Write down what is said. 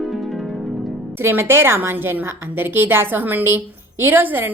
శ్రీమతే రామానుజన్మ అందరికీ దాసోహమండి. ఈరోజు.